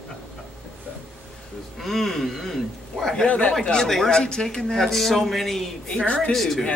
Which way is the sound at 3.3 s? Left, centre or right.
Left.